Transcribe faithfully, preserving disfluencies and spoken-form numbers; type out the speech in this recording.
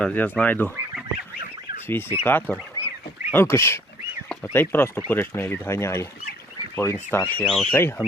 Зараз я знайду свій сікатор. А ну киш! Оцей просто коричневий відганяє, бо він старший, а оцей.